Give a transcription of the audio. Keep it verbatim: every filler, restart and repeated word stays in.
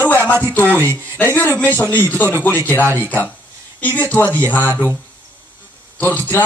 Rĩu aya matitũĩ na ithuĩ rĩu mission itũ tondũ nĩ kũrĩka ĩrarĩka, ithuĩ twathiĩ handũ tondũ tũtira.